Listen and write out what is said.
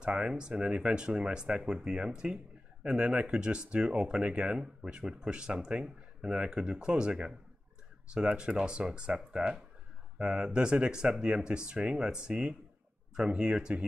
Times, and then eventually my stack would be empty. And then I could just do open again, which would push something, and then I could do close again. So that should also accept that. Does it accept the empty string? Let's see. From here to here.